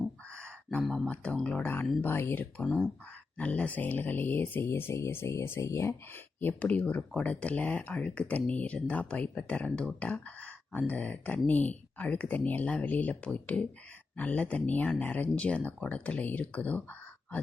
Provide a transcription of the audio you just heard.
நம்ம மற்றவங்களோட அன்பாக இருக்கணும். நல்ல செயல்களையே செய்ய செய்ய செய்ய செய்ய, எப்படி ஒரு குடத்துல அழுக்கு தண்ணி இருந்தால் பைப்பை திறந்து விட்டால் அந்த தண்ணி அழுக்கு தண்ணியெல்லாம் வெளியில் போயிட்டு நல்ல தண்ணியாக நிறைஞ்சு அந்த குடத்துல இருக்குதோ.